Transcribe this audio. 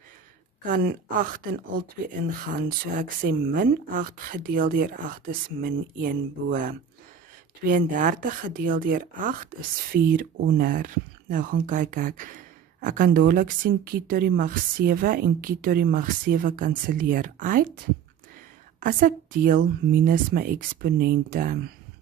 Kan 8 in albei ingaan, so ek sê min 8 gedeel deur 8 is min 1 bo. 32 gedeel deur 8 is 4 onder. Nou gaan kyk ek. Ek kan dadelik sien q tot die mag 7 en q tot die mag 7 kanselleer uit. As ek deel minus my eksponente.